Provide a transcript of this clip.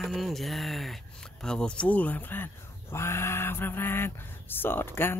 Yeah, powerful, my friend. Wow, my friend. Shotgun.